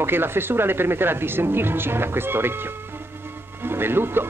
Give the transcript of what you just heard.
Che la fessura le permetterà di sentirci da questo orecchio. Velluto.